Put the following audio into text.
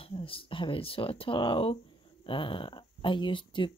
Have a sore throat. I used to.